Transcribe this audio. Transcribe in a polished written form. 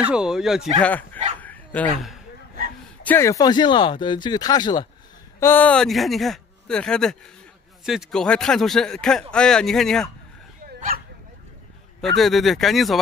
受要几天，嗯，这样也放心了，这个踏实了。啊，你看，你看，这还在，这狗还探出身看，哎呀，你看，你看，啊，对对对，赶紧走吧。